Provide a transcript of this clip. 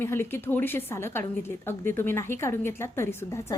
मी हलकी थोडीशी सालं काढून घेतलीत, अगदी तुम्ही नाही काढून घेतलात तरी सुद्धा.